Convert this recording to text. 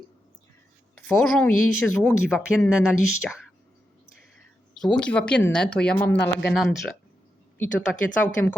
Tworzą jej się złogi wapienne na liściach. Złogi wapienne to ja mam na lagenandrze. I to takie całkiem